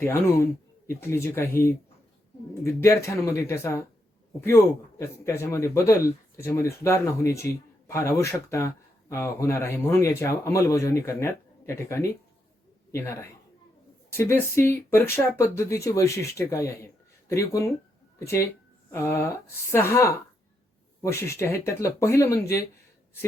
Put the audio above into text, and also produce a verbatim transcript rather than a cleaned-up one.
ते आणून इथले जे काही विद्यार्थ्यांमध्ये त्याचा उपयोग, त्या- त्याच्यामध्ये बदल, त्याच्यामध्ये सुधारणा होण्याची फार आवश्यकता अ, होणार आहे. म्हणून याची अंमलबजावणी करण्यात त्या ठिकाणी येणार आहे. C B S E परीक्षा पद्धतीचे वैशिष्ट्य काय आहे? तर एकूण त्याचे अ, सहा वैशिष्ट्ये आहेत. त्यातलं पहिलं म्हणजे.